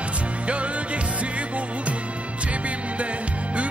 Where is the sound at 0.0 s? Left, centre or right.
Right.